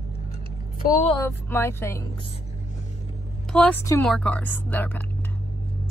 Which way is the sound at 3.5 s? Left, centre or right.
Centre.